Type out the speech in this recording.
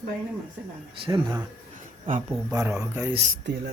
છે ને, હા, બાપુ ઉભા રહો ગાઈસ, તેલ.